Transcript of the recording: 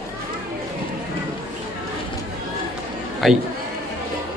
はい。